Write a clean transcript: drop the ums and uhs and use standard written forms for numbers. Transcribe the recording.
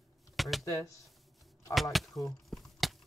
Whereas this, I like to call.